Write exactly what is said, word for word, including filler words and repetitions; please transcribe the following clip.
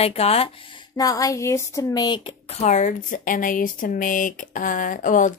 I got. Now, I used to make cards, and I used to make, uh, well,